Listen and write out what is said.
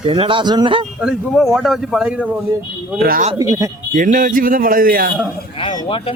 என்னடா சொன்ன? இப்பமா ஓட்ட வச்சு பழகிட. டிராபிக்ல என்ன வச்சு இப்பதான் பழகுதியா?